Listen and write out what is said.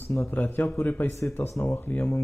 نه تر 80 پورې پیسې تاسو نه واخلي یا.